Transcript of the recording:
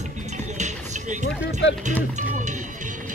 Good defense, please.